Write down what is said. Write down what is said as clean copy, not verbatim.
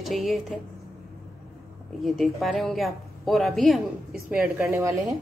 चाहिए थे, ये देख पा रहे होंगे आप। और अभी हम इसमें ऐड करने वाले हैं।